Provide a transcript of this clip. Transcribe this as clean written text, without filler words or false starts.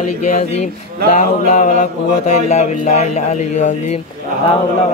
العظيم. لا حول ولا قوة إلا بالله العلي العظيم. لا حول.